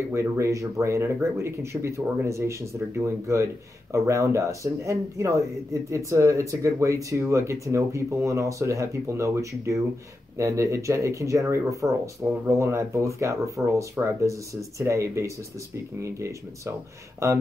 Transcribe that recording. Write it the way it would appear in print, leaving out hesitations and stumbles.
Way to raise your brand and a great way to contribute to organizations that are doing good around us. And you know, it's a good way to get to know people and also to have people know what you do. And it can generate referrals. Well, Roland and I both got referrals for our businesses today basis the speaking engagement. So